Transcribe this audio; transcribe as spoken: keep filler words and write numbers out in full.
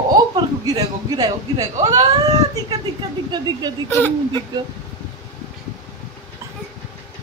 ऊपर को गिरेगा गिरेगा गिरेगा। ओ दिक्कत दिक्कत दिक्कत दिक्कत दिक्कत दिक्कत।